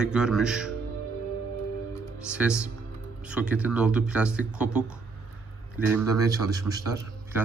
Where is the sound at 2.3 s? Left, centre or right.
Centre.